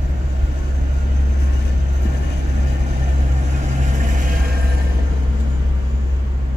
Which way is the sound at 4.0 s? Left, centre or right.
Right.